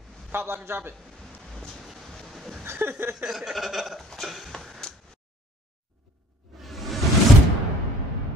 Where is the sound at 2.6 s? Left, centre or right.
Right.